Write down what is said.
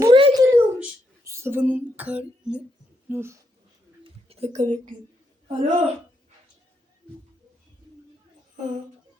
Buraya geliyormuş. Mustafa'nın ne? Dur. Bir dakika bekle. Alo. Ha.